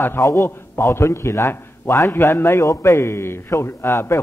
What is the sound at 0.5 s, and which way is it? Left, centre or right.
A man's voice, left.